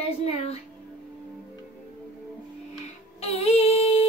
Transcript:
Now.